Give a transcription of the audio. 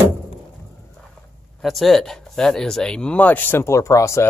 That's it. That is a much simpler process.